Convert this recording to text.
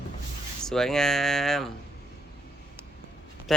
สวยงาม